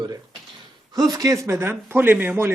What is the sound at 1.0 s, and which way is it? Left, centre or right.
Speech, right.